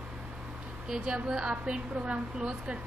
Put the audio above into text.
कि जब आप paint programme close करते।